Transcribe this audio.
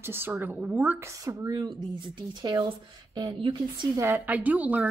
To sort of work through these details, and you can see that I do learn.